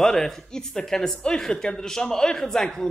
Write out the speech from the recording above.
איצטער קען עס אויכעט, קען די נשמה אויכעט זיין.